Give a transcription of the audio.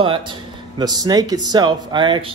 But the snake itself, I actually